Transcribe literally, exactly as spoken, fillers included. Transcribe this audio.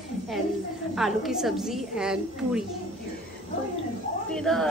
And आलू की सब्ज़ी एंड पूरी।